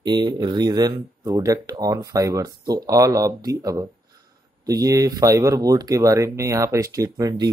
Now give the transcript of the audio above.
A resin product on fibres. तो all of the above. तो ये फाइबर board के बारे में यहाँ पर स्टेटमेंट दी।